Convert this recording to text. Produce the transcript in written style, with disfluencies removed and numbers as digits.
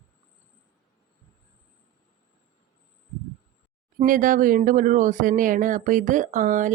പിന്നെ ഇതാ വീണ്ടും ഒരു റോസ് തന്നെയാണ്. അപ്പോൾ ഇത്